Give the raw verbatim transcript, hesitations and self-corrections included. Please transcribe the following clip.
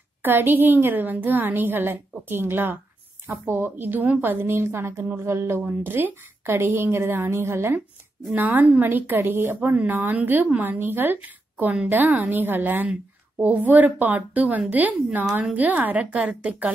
கடிகைங்கிறது வந்து அணிகலன். ஓகேங்களா? அப்போ இதுவும் பதினேழு கணக்கு நூல்களில் ஒன்று. கடிகைங்கிறது அணிகலன். நான் மணி கடிகை, அப்போ நான்கு மணிகள் கொண்ட அணிகலன். ஒவ்வொரு பாட்டும் வந்து நான்கு அறக்கருத்துக்கள்.